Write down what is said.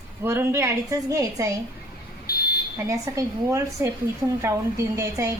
वरून बी अडीचच घ्यायचा आहे आणि असं काही गोल शेप इथून राऊंड देऊन द्यायचा आहे.